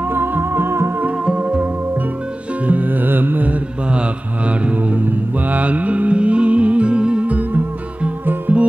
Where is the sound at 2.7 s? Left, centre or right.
Right.